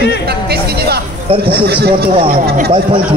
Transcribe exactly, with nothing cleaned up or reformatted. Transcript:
thirty-six forty-one, five point.